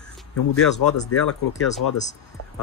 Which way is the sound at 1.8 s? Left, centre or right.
Left.